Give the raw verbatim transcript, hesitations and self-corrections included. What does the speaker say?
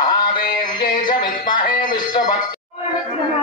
మహాదేవ్యై చ విద్మహే విష్ణుభక్తి.